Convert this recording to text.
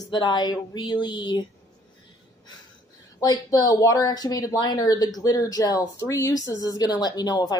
That I really like the water activated liner, the glitter gel. 3 uses is going to let me know if I